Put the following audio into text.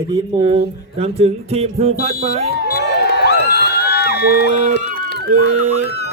ดินโมงยังถึงทีมภูพัฒน์ไหม หมดเว